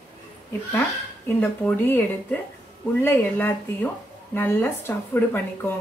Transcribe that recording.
இப்போ இந்த பொடி எடுத்து உள்ள எல்லாத்தையும் நல்லா ஸ்டஃப்டு பண்ணிக்கோங்க.